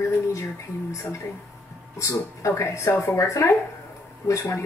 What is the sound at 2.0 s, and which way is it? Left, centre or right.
A woman's voice, left.